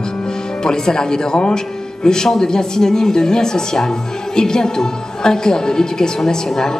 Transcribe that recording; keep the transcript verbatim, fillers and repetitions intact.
Pour les salariés d'Orange, le chant devient synonyme de lien social et bientôt un chœur de l'éducation nationale.